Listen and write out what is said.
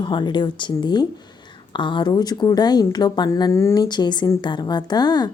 Holiday వచ్చింది. ఆ రోజు కూడా ఇంట్లో పనులన్నీ చేసిన తర్వాత.